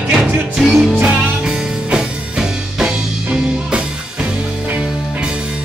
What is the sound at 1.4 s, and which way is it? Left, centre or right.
Music, centre.